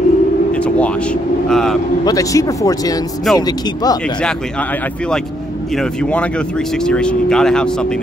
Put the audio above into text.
It's a wash. But the cheaper 410s seem to keep up. Exactly. I feel like, you know, if you want to go 360 racing, you got to have something.